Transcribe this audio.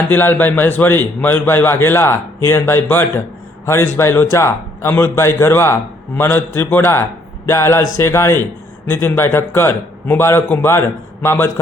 કાંતિલાલભાઈ મહેશ્વરી, મયુરભાઈ વાઘેલા, હિરેનભાઈ ભટ્ટ, હરીશભાઈ લોચા, અમૃતભાઈ ગરવા, મનોજ ત્રિપોડા, દયાલાલ સેગાણી, નીતિનભાઈ ઠક્કર, મુબારક કુંભાર, માબદ.